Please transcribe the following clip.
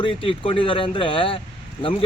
ರೀತಿ ಇಟ್ಕೊಂಡಿದ್ದಾರೆ ಅಂದರೆ ನಮಗೆ.